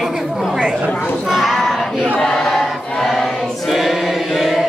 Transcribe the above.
Happy birthday to you.